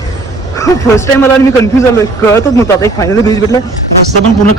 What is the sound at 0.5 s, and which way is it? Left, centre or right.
Speech, centre.